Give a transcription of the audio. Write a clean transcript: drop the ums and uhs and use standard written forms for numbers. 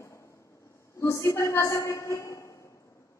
दूसरी परिभाषा देखिए।